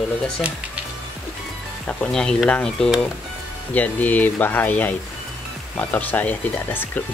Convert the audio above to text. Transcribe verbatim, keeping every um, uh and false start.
Dulu guys ya, takutnya hilang, itu jadi bahaya itu. Motor saya tidak ada skrup.